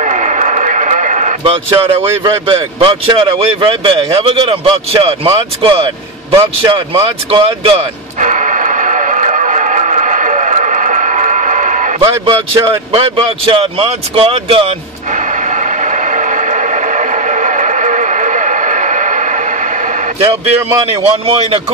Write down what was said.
Buckshot, I wave right back. Buckshot, I wave right back. Have a good one, Buckshot. Mod Squad. Buckshot, Mod Squad gone. Bye, Buckshot. Bye, Buckshot. Mod Squad gone. Tell Beer Money, one more in the